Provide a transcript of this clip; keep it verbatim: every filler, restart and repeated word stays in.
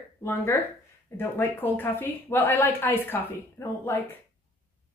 Longer. I don't like cold coffee. Well, I like iced coffee. I don't like